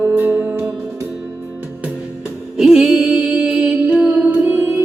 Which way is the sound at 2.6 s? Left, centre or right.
Centre.